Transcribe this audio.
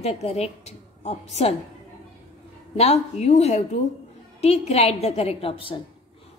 The correct option. Now you have to tick right the correct option.